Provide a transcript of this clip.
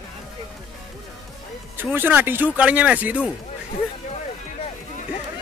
छूछना टीचू कड़ियां में सीधू।